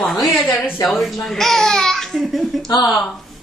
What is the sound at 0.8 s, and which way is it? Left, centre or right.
A woman's voice, centre.